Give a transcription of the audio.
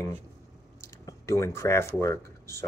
Doing craft work.